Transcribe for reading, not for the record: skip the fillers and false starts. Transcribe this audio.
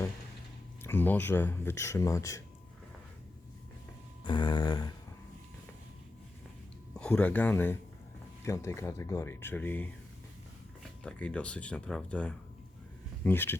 Może wytrzymać huragany piątej kategorii, czyli takiej dosyć naprawdę niszczycielskiej.